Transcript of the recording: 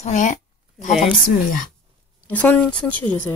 통에 다 네. 담습니다. 손 치워주세요.